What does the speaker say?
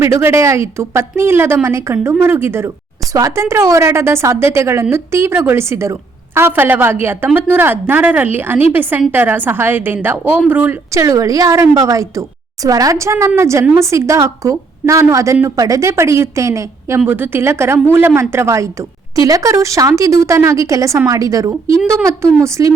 ಬಿಡುಗಡೆಯಾಯಿತು. ಪತ್ನಿ ಇಲ್ಲದ ಮನೆ ಕಂಡು ಮರುಗಿದರು. ಸ್ವಾತಂತ್ರ್ಯ ಹೋರಾಟದ ಸಾಧ್ಯತೆಗಳನ್ನು ತೀವ್ರಗೊಳಿಸಿದರು. ಆ ಫಲವಾಗಿ 1916ರಲ್ಲಿ ಅನಿ ಬೆಸೆಂಟರ ಸಹಾಯದಿಂದ ಹೋಮ್ ರೂಲ್ ಚಳುವಳಿ ಆರಂಭವಾಯಿತು. ಸ್ವರಾಜ್ಯ ನನ್ನ ಜನ್ಮಸಿದ್ಧ ಹಕ್ಕು, ನಾನು ಅದನ್ನು ಪಡೆದೇ ಪಡೆಯುತ್ತೇನೆ ಎಂಬುದು ತಿಲಕರ ಮೂಲ ಮಂತ್ರವಾಯಿತು. ತಿಲಕರು ಶಾಂತಿದೂತನಾಗಿ ಕೆಲಸ ಮಾಡಿದರು. ಹಿಂದೂ ಮತ್ತು ಮುಸ್ಲಿಂ.